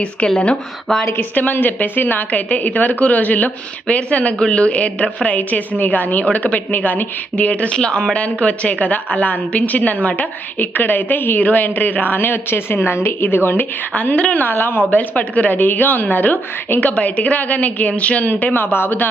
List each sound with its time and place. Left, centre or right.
0.3 s a woman's voice: left
0.9 s a woman's voice: centre
1.4 s a woman's voice: left
7.8 s a woman's voice: centre; by 13.7 s left
13.9 s a woman's voice: left
14.5 s speech: left
14.8 s a woman's voice: left
16.8 s a woman's voice: left